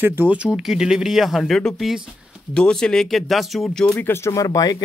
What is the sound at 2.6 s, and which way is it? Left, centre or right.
Speech, centre.